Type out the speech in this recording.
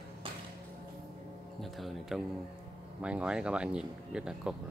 Nhà thờ này trông mái ngói các bạn nhìn biết là cổ.